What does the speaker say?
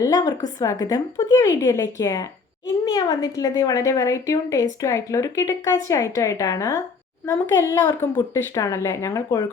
എല്ലാവർക്കും സ്വാഗതം പുതിയ വീഡിയോയിലേക്ക്. ഇന്ന് ഞാൻ വന്നിട്ടുള്ളത് വളരെ വെറൈറ്റിയും ടേസ്റ്റും ആയിട്ടുള്ള ഒരു കിടുക്കാച്ചി ഐറ്റമായിട്ടാണ്. നമുക്ക് എല്ലാവർക്കും പുട്ട് ഇഷ്ടമാണല്ലേ? ഞങ്ങൾ